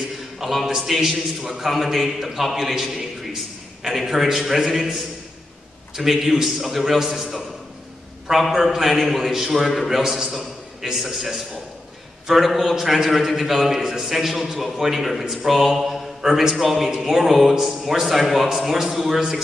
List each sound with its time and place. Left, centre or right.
0.4 s a man's voice: centre
5.9 s a man's voice: centre